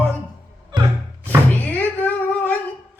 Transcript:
시든.